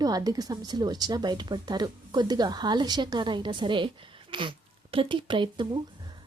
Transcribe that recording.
ఆర్థిక సమస్యలు వచ్చినా బయటపడతారు. కొద్దిగా ఆలస్యంగానైనా సరే ప్రతి ప్రయత్నము.